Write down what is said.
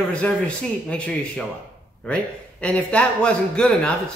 Reserve your seat, make sure you show up, right? And if that wasn't good enough, it's